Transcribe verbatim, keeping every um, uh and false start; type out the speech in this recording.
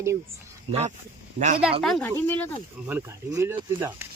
દેવું. ના ના. તે દાડ તને કાઢી મેલ્યો તો ને. મને કાઢી મેલ્યો સીધા.